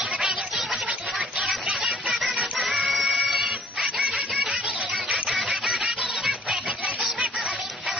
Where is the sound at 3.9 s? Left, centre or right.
Right.